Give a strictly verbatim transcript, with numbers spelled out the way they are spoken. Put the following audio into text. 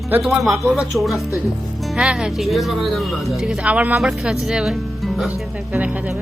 হ্যাঁ, তোমার মাকে বলবা চৌরাস্তায় যেতে। হ্যাঁ হ্যাঁ ঠিক আছে। বাগানে যেন না যায়। ঠিক আছে, আমার মা আবার খেতে যাবে, সে থাকবে, দেখা যাবে।